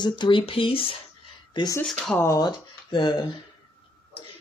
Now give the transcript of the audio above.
It's a three-piece. This is called the